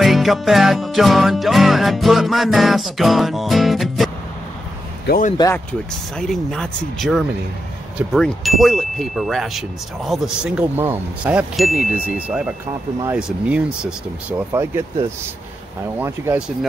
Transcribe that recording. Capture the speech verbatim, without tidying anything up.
Wake up at dawn, dawn, and I put my mask on. And Going back to exciting Nazi Germany to bring toilet paper rations to all the single moms. I have kidney disease, so I have a compromised immune system. So if I get this, I want you guys to know.